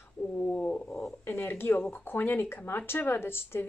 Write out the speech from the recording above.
U energiji ovog konjanika mačeva, da ćete